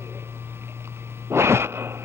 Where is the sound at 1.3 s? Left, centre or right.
Right.